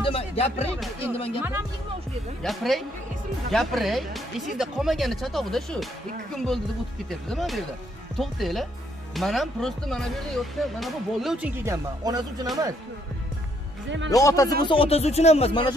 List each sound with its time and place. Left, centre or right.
0.0 s music: left
1.1 s speech: left
2.4 s speech: centre
13.8 s speech: right
14.1 s speech: centre